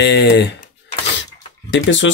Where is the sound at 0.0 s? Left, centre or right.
Left.